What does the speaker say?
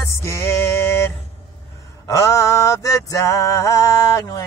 Scared of the dark.